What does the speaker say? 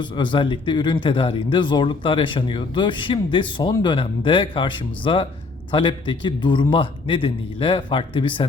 Özellikle ürün tedariğinde zorluklar yaşanıyordu. Şimdi son dönemde karşımıza talepteki durma nedeniyle farklı bir senaryo.